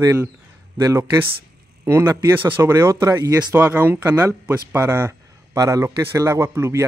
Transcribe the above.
De lo que es una pieza sobre otra, y esto haga un canal pues para lo que es el agua pluvial.